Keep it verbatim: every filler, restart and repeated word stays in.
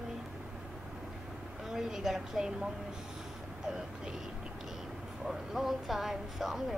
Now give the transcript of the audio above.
I'm really gonna play Among Us. I haven't played the game for a long time, so I'm gonna